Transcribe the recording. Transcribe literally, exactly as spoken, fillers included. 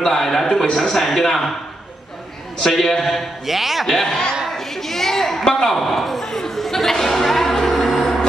Tài đã chuẩn bị sẵn sàng chưa nào? Say yeah. Yeah. Yeah. Bắt đầu.